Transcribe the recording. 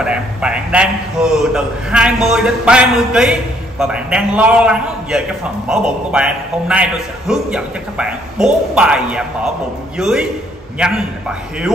Bạn đang thừa từ 20 đến 30 kg và bạn đang lo lắng về cái phần mỡ bụng của bạn. Hôm nay tôi sẽ hướng dẫn cho các bạn 4 bài giảm mỡ bụng dưới nhanh và hiệu.